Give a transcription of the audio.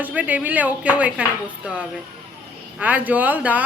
বসবে টেবিলে, ওকেও এখানে বসতে হবে। আর জল দাও।